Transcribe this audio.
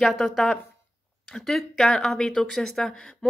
Ja tykkään avituksesta.